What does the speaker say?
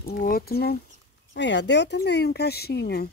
O outro não. Aí, ó, deu também um cachinho.